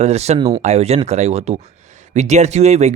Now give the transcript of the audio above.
પ્રદર્શનનું આયોજન કરાયું હતું. વિદ્યાર્થીઓએ.